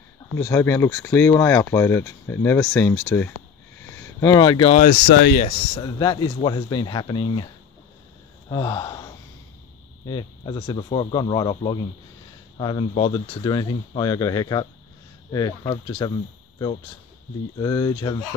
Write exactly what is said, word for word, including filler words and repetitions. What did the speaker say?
I'm just hoping it looks clear when I upload it. It never seems to. Alright guys, so yes, that is what has been happening. Oh, yeah, as I said before, I've gone right off vlogging. I haven't bothered to do anything. Oh yeah, I got a haircut. Yeah, I just haven't felt the urge, haven't felt